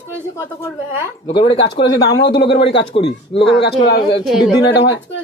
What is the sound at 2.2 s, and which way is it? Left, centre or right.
Speech, left.